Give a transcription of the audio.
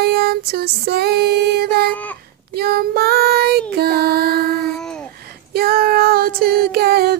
Am to say that you're my God. You're altogether.